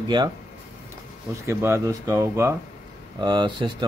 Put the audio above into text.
गया। उसके बाद उसका होगा सिस्टम।